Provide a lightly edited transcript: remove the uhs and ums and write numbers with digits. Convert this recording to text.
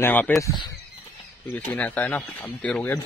वापस, क्योंकि सीन ऐसा है ना, अब देर हो गया।